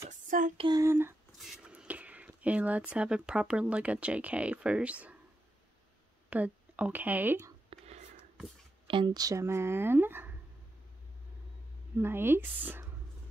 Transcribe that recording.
A second. Okay, let's have a proper look at JK first. But okay. And Jimin. Nice.